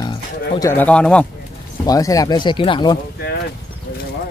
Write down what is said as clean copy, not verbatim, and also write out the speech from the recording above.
Hỗ trợ bà con đúng không? Bỏ xe đạp lên xe cứu nạn luôn.